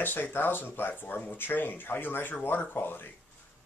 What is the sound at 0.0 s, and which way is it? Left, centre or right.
Speech, left.